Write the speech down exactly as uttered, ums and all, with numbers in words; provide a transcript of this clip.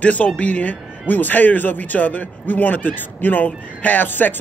Disobedient. We was haters of each other. We wanted to, you know, have sex.